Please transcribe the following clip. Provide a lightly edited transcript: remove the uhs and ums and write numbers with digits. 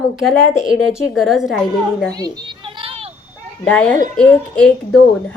मुख्यालयात येण्याची गरज राहिलेली नाही. डायल 112.